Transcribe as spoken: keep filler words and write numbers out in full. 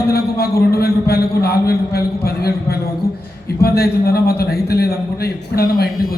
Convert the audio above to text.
మాకు రెండు వేల రూపాయలకు, నాలుగు వేల రూపాయలకు, పదివేల రూపాయల వరకు ఇబ్బంది అవుతుందన్న, మాతో అయితే లేదు అనుకుంటే ఎప్పుడైనా మా ఇంటికి.